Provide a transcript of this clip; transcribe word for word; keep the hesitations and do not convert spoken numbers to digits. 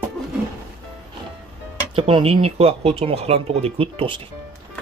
じゃあこのニンニクは包丁の腹のところでグッと押して。